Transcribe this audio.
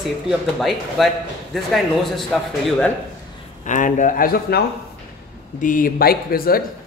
Safety of the bike, but this guy knows his stuff really well. And as of now, the bike wizard.